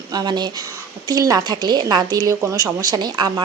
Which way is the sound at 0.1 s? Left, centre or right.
Centre.